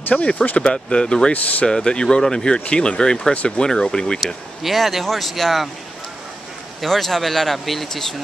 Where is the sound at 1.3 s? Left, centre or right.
Left.